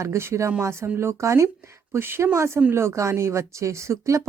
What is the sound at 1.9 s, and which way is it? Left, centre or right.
Speech, right.